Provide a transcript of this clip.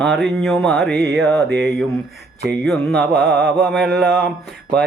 അറിഞ്ഞുമറിയാതെയും ചെയ്യുന്ന പാപമെല്ലാം.